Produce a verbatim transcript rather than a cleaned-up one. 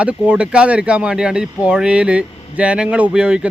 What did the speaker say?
അത് കൊടുക്കാതിരിക്കാൻ വേണ്ടിയാണ് ഈ പുഴയിൽ ജനങ്ങൾ ഉപയോഗിക്കുന്ന.